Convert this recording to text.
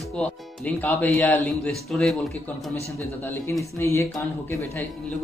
को link up है या लिंक रेस्टोर है बोल के कंफर्मेशन देता था, लेकिन इसमें ये कांड होके बैठा है। इन लोगों।